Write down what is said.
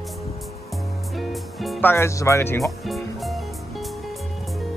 大概是什么样一个情况？